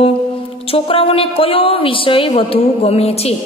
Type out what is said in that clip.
છોકરાઓને કયો વિષય વધુ ગમે છે?